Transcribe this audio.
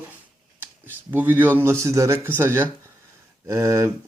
Bu videomda sizlere kısaca